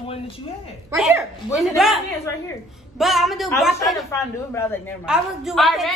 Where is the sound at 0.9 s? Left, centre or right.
Centre.